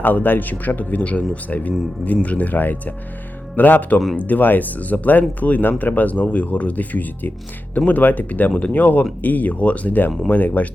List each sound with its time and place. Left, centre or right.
0.0 s speech: left